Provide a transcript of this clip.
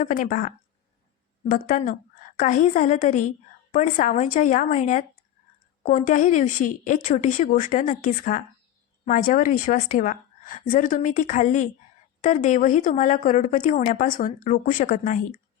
पूर्णपणे पहा. भक्तांनो, काही झालं तरी पण सावनच्या या महिन्यात कोणत्याही दिवशी एक छोटीशी गोष्ट नक्कीच खा. माझ्यावर विश्वास ठेवा, जर तुम्ही ती खाल्ली तर देवही तुम्हाला करोडपती होण्यापासून रोखू शकत नाही.